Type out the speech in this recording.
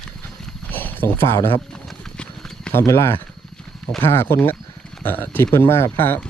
ส่งฝ่าวนะครับ ทำเวลา ของผ้าคน ที่เพิ่นมาผ้า